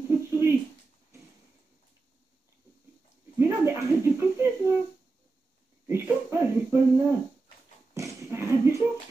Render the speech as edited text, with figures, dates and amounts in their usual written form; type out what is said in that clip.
Coup de souris. Mais non, mais arrête de camper, toi. Mais je campe pas, je spawn là. Arrête, descends.